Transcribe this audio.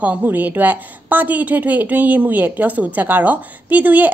ခေါ်မှုတွေအတွက် ပါတီအထွေထွေအတွင်းရေးမှူးရဲ့ပြောဆိုချက်ကတော့ ပြည်သူရဲ့